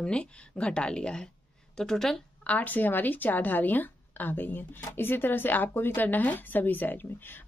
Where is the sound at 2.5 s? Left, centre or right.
Left.